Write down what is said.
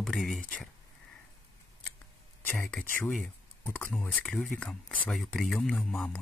Добрый вечер. Чайка Чуи уткнулась клювиком в свою приемную маму.